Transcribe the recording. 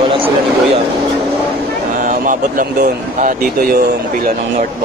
Wala sila ni Kuya. Umabot lang doon. Dito yung pila ng North.